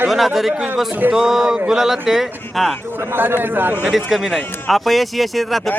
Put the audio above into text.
2021 पासून तो गुलाला ते कधीच कमी नाही. अपयश यश येत राहतं.